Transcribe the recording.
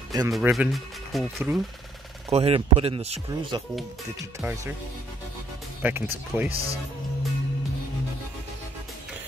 And the ribbon pull through. Go ahead and put in the screws that hold the digitizer back into place.